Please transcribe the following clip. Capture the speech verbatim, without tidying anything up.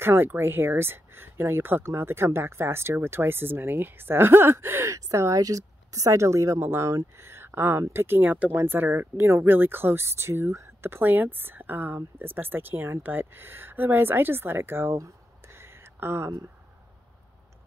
Kind of like gray hairs. You know, you pluck them out, they come back faster with twice as many. So, so I just decided to leave them alone, um, picking out the ones that are, you know, really close to the plants, um, as best I can. But otherwise, I just let it go. Um,